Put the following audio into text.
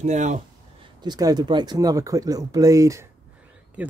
Now, just gave the brakes another quick little bleed. Give